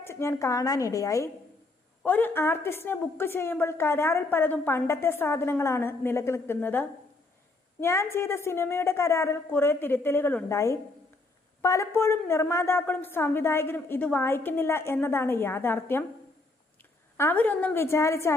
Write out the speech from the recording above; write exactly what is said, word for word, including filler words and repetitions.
ഞാൻ കാണാനിടയായി. ഒരു ആർട്ടിസ്റ്റിനെ ബുക്ക് ചെയ്യുമ്പോൾ കരാറിൽ പലതും പണ്ടത്തെ സാധനങ്ങളാണ് നിലനിൽക്കുന്നത്. ഞാൻ ചെയ്ത സിനിമയുടെ കരാറിൽ കുറെ തിരുത്തലുകളുണ്ടായി. പലപ്പോഴും നിർമ്മാതാക്കളും സംവിധായകരും ഇത് വായിക്കുന്നില്ല എന്നതാണ് യാഥാർത്ഥ്യം. അവരൊന്നും വിചാരിച്ചാലും.